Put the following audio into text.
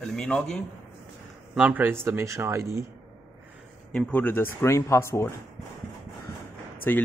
Admin login, long press the mission ID, input the screen password. The